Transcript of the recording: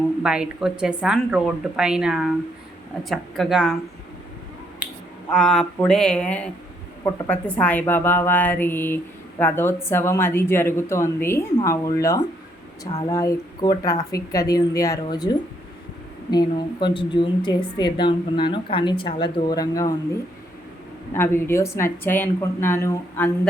బయటకు వచ్చేసాను. రోడ్డు పైన చక్కగా అప్పుడే పుట్టపర్తి సాయిబాబా వారి రథోత్సవం అది జరుగుతోంది మా ఊళ్ళో. చాలా ఎక్కువ ట్రాఫిక్ అది ఉంది ఆ రోజు. నేను కొంచెం జూమ్ చేసి తీద్దాం అనుకున్నాను, కానీ చాలా దూరంగా ఉంది. నా వీడియోస్ నచ్చాయి అనుకుంటున్నాను. అందరూ.